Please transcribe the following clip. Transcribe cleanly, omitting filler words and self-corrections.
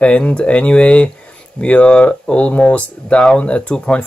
end anyway. We are almost down at 2.4.